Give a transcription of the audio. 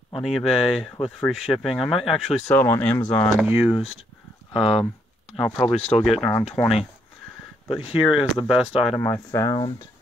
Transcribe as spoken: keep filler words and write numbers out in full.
On eBay with free shipping. I might actually sell it on Amazon used. Um, I'll probably still get around twenty. But here is the best item I found.